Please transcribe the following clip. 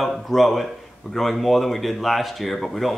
Grow it. We're growing more than we did last year, but we don't